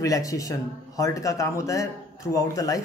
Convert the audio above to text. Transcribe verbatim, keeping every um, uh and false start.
Relaxation. Heart का काम होता है throughout the life.